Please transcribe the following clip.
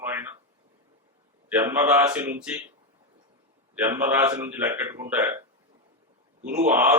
ఆయన జన్మరాశి నుంచి లెక్కెట్టుకుంటే గురువు 6.